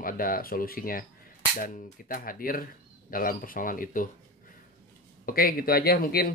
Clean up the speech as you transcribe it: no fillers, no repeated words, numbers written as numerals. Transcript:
Ada solusinya dan kita hadir dalam persoalan itu. Oke, gitu aja mungkin.